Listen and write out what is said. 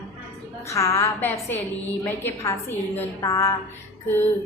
ค้าแบบเสรีไม่เก็บภาษีเงินตรา คือ